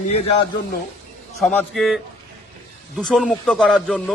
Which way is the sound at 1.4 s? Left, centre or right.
Centre.